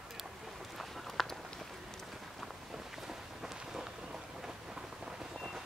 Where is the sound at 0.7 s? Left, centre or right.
Centre.